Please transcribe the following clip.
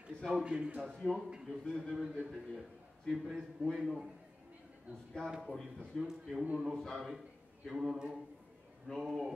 Esa orientación que ustedes deben de tener. Siempre es bueno buscar orientación que uno no sabe, que uno no.